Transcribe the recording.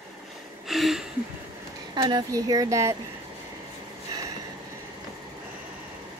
I don't know if you heard that.